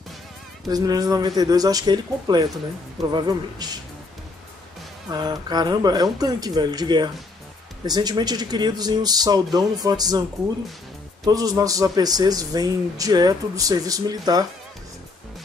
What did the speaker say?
3 milhões e 92, acho que é ele completo, né? Provavelmente. Ah, caramba, é um tanque, velho, de guerra. Recentemente adquiridos em um saldão no Forte Zancudo, todos os nossos APCs vêm direto do serviço militar.